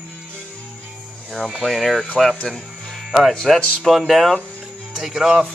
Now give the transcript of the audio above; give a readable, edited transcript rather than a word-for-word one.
Here I'm playing Eric Clapton. Alright, so that's spun down. Take it off.